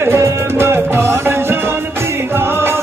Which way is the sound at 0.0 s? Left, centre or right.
Right.